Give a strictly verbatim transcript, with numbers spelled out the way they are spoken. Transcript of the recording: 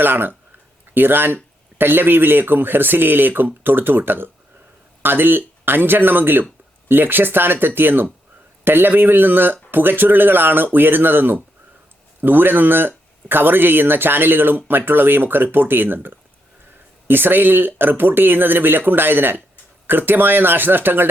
ാണ് ഇറാൻ ടെല്ലവീവിലേക്കും ഹെർസിലിയയിലേക്കും തൊടുത്തുവിട്ടത്. അതിൽ അഞ്ചെണ്ണമെങ്കിലും ലക്ഷ്യസ്ഥാനത്തെത്തിയെന്നും ടെല്ലവീവിൽ നിന്ന് പുകച്ചുരുളുകളാണ് ഉയരുന്നതെന്നും ദൂരെ നിന്ന് കവർ ചെയ്യുന്ന ചാനലുകളും മറ്റുള്ളവയുമൊക്കെ റിപ്പോർട്ട് ചെയ്യുന്നുണ്ട്. ഇസ്രയേലിൽ റിപ്പോർട്ട് ചെയ്യുന്നതിന് വിലക്കുണ്ടായതിനാൽ കൃത്യമായ നാശനഷ്ടങ്ങളുടെ